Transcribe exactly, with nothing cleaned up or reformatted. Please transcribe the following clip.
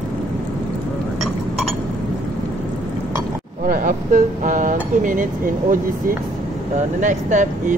Alright, after uh, two minutes in O G six, uh, the next step is